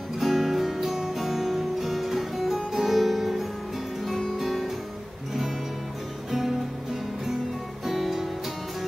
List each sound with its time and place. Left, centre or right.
0.2 s guitar: centre
4.4 s music: centre
7.8 s music: centre